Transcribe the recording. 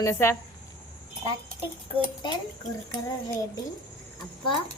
തട്ടിക്കൂട്ടൽ കുറുക്കുറ ready. അപ്പൊ.